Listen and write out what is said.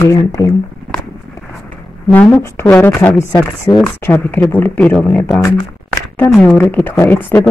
ვარიანტი. ნანობს თუ არა თავის საქციელს ჩაფიქრებული პიროვნება? და მეორე კითხვა, ეცდება.